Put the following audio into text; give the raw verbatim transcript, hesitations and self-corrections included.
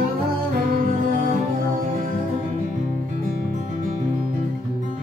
(no speech)